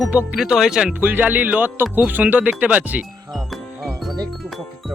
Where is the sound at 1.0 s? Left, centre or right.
Right.